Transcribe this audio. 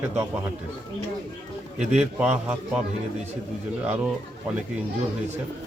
দপাহাটের। এদের হাত পা ভেঙে দিয়েছে দুজনের, আরও অনেকে ইনজোর হয়েছে।